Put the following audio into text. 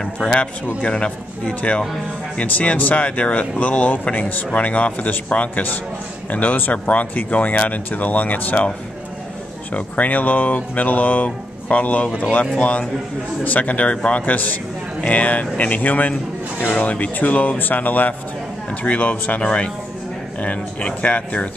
And perhaps we'll get enough detail. You can see inside there are little openings running off of this bronchus, and those are bronchi going out into the lung itself. So cranial lobe, middle lobe, caudal lobe of the left lung, secondary bronchus, and in a human, there would only be two lobes on the left and three lobes on the right. And in a cat, there are